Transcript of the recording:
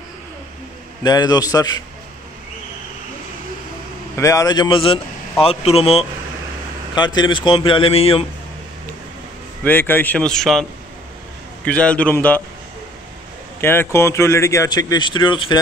Değerli dostlar. Ve aracımızın alt durumu, kartelimiz komple alüminyum ve kayışımız şu an güzel durumda. Genel kontrolleri gerçekleştiriyoruz. Fren